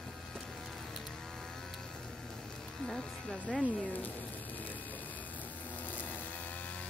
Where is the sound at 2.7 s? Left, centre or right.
Centre.